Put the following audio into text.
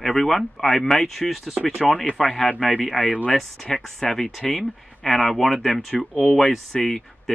Everyone. I may choose to switch on if I had maybe a less tech savvy team and I wanted them to always see their